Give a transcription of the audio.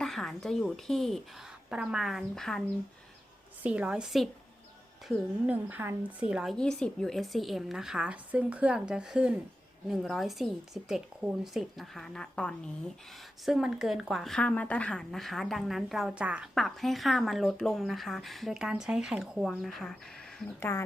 รฐานจะอยู่ที่ประมาณ 1,410 ถึง 1,420 USCM นะคะ ซึ่งเครื่องจะขึ้น 147คูณ10 นะคะ ณ ตอนนี้ ซึ่งมันเกินกว่าค่ามาตรฐานนะคะ ดังนั้นเราจะปรับให้ค่ามันลดลงนะคะ โดยการใช้ไขควงนะคะ ในการ